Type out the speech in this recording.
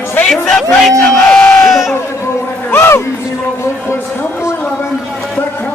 Pizza, pizza, woo! Number 11, the